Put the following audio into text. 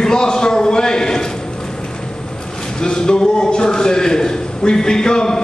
Lost our way. This is the rural church, that is. We've become